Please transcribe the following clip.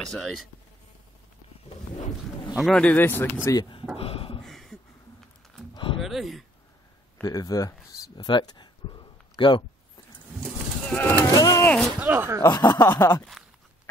Size. I'm going to do this so I can see you. You ready? Bit of effect. Go.